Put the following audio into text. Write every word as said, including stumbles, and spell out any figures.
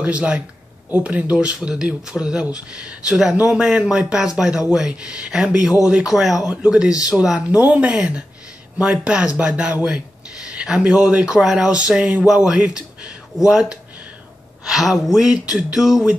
Is like opening doors for the for the devils, so that no man might pass by that way. And behold, they cry out. Look at this. So that no man might pass by that way. And behold, they cried out, saying, What, what have we to do with